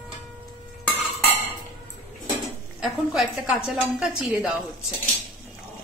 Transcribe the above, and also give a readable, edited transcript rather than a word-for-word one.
এখন কয়েকটা কাঁচা লঙ্কা চিড়ে দেওয়া হচ্ছে।